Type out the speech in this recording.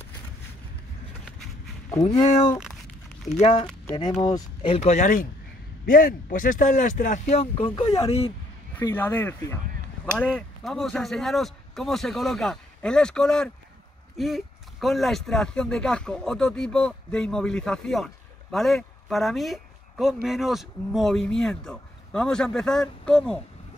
Cuñeo y ya tenemos el collarín. Bien, pues esta es la extracción con collarín Filadelfia, ¿vale? Vamos a enseñaros cómo se coloca el escolar y con la extracción de casco, otro tipo de inmovilización, ¿vale? Para mí, con menos movimiento. Vamos a empezar, ¿cómo?